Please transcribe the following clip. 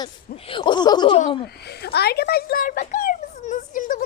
Kocaman. Arkadaşlar, bakar mısınız? Şimdi.